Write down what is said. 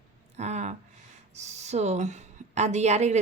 So ಅದು ಯಾರಿಗೆ.